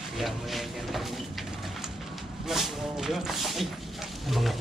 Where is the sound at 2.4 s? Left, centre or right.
Centre.